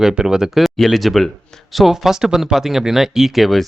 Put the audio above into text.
பெறுவதற்கு eligible. So first வந்து பார்த்தீங்க அப்படின்னா இகேஒய்சி.